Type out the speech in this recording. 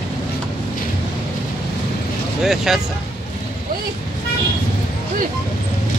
Shots. Uy! Uy!